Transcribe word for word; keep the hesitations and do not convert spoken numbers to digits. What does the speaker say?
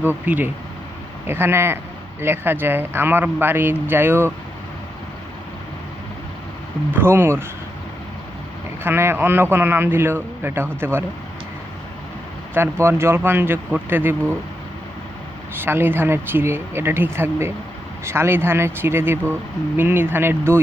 পীরে। এখানে লেখা যায় আমার বাড়ি যাইও ভ্রমর, এখানে অন্য কোনো নাম দিলেও এটা হতে পারে। তারপর জলপান যোগ করতে দেব শালি ধানের চিড়ে, এটা ঠিক থাকবে। শালি ধানের চিড়ে দেব বিন্নি ধানের দই।